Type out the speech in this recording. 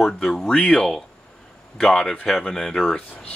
The real God of heaven and earth.